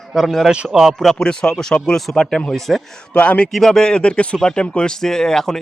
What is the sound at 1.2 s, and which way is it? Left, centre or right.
A man's voice, centre.